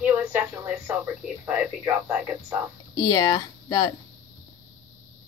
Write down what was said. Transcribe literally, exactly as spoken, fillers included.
He was definitely a silver Keepa if he dropped that good stuff. Yeah, that.